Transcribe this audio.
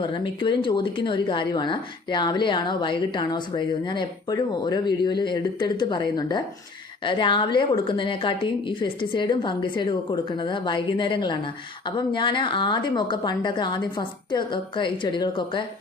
പറഞ്ഞാൽ മിക്കവരും ചോദിക്കുന്ന ഒരു കാര്യമാണ്, രാവിലെയാണോ വൈകിട്ടാണോ സ്പ്രേ ചെയ്യുന്നത്. ഞാൻ എപ്പോഴും ഓരോ വീഡിയോയിലും എടുത്തെടുത്ത് പറയുന്നുണ്ട്, രാവിലെ കൊടുക്കുന്നതിനെക്കാട്ടിയും ഈ പെസ്റ്റിസൈഡും ഫംഗിസൈഡും ഒക്കെ കൊടുക്കുന്നത് വൈകുന്നേരങ്ങളാണ്. അപ്പം ഞാൻ ആദ്യമൊക്കെ പണ്ടൊക്കെ ആദ്യം ഫസ്റ്റ് ഒക്കെ ഈ ചെടികൾക്കൊക്കെ